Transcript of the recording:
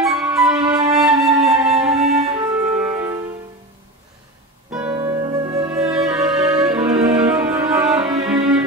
(no speech)